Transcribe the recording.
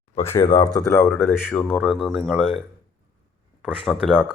പക്ഷേ യഥാർത്ഥത്തിൽ അവരുടെ ലക്ഷ്യമെന്ന് പറയുന്നത് നിങ്ങളെ പ്രശ്നത്തിലാക്കുക.